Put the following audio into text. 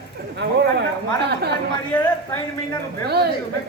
મારા મકાનમાં રહીએ 3 મહિનાનું ભેગું થયું. મેં.